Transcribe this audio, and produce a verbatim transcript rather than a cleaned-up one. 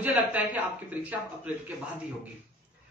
मुझे लगता है कि आपकी परीक्षा अप्रैल के बाद ही होगी।